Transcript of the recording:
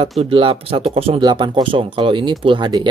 1080, kalau ini Full HD ya.